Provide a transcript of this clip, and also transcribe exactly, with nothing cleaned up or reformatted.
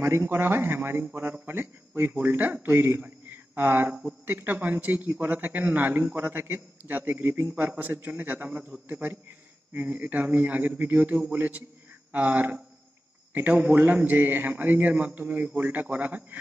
Hammering করা হয়, hammering করার ফলে ওই হোলটা তৈরি হয়। আর প্রত্যেকটা পাঞ্চেই কী করা থাকে, নার্লিং করা থাকে, যাতে গ্রিপিং পারপাসের জন্য, যাতে আমরা ধরতে পারি। এটা আমি আগের ভিডিওতেও বলেছি। আর এটাও বললাম যে হ্যামারিংয়ের মাধ্যমে ওই হোলটা করা হয়।